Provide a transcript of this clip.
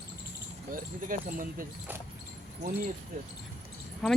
भरतीचं काय संबंध त्याच्या? कोणी येत. हा.